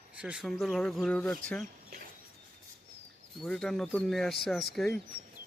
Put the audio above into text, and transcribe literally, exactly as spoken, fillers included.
সে সুন্দরভাবে ঘুরে উড়াচ্ছে। ঘুড়িটা নতুন নিয়ে আসছে আজকেই।